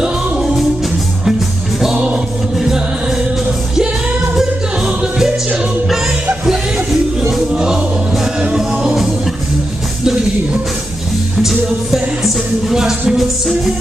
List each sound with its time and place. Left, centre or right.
0.0 s music: centre
4.8 s music: centre
6.4 s music: centre
11.3 s music: centre